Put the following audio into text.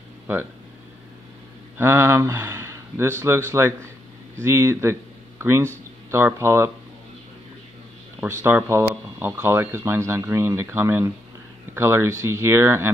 But this looks like the green star polyp, or star polyp, I'll call it, because mine's not green. They come in the color you see here, and